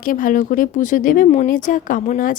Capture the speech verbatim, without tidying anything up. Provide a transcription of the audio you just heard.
ভালো করে পুজো দেবে, মনে যা কামনা।